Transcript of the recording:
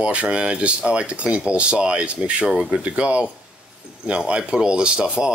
Washer, and then I like to clean both sides, make sure we're good to go. You know, I put all this stuff on.